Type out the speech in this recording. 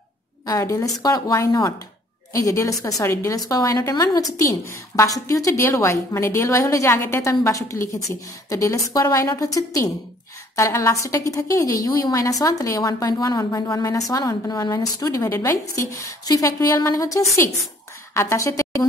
Del square why not, এই যে del square, sorry, del square y নটের মান হচ্ছে 3, 62 হচ্ছে ডেল ওয়াই, মানে ডেল ওয়াই হলে যে আগেরটায় তো আমি 62 লিখেছি, তো del square why not হচ্ছে 3। তাহলে আর লাস্টেরটা কি থাকে? এই যে you, you minus one, তাহলে 1.1, 1.1 minus 1, 1.1 minus 2 divided by c, 3 factorial মানে হচ্ছে 6, আর তার সাথে গুণ।